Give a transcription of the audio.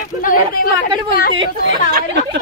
माकड बोलते.